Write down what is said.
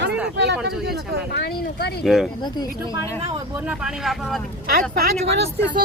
એ પણ જોઈએ છે અમારે. પાણીનું કરી. હે. મીઠું પાણી ના હોય, બોરના પાણી વાપરવાથી. આજ 5 વર્ષથી.